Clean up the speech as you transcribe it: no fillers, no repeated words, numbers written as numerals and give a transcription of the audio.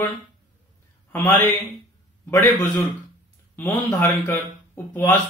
हमारे बड़े बुजुर्ग मौन धारण कर उपवास।